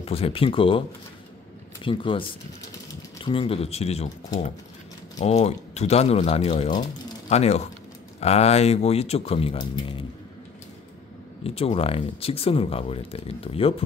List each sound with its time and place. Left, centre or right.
0.0 s speech: left
1.9 s speech: left
3.3 s speech: left
11.4 s speech: left